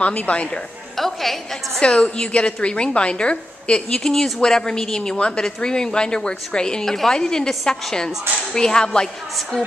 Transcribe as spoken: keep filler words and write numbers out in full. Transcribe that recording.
Mommy binder. Okay, that's great. So you get a three-ring binder. It, you can use whatever medium you want, but a three-ring binder works great. And you Okay. divide it into sections where you have like school